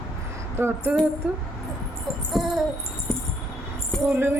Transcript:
ধরতো ধরতো।